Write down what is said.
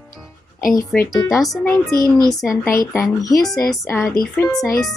And for 2019, Nissan Titan uses a different size.